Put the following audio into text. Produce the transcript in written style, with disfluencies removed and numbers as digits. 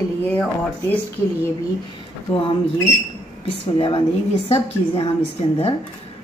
लिए और टेस्ट के लिए भी। तो हम ये बिस्मिल्लाह ये सब चीज़ें हम इसके अंदर।